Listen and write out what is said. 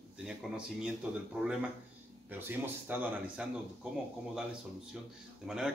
Tenía conocimiento del problema, pero sí hemos estado analizando cómo darle solución, de manera